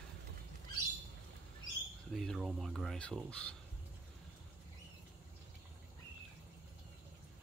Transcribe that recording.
So these are all my Gracefuls.